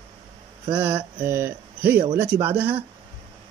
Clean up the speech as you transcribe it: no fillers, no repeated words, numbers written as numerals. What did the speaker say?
فهي والتي بعدها.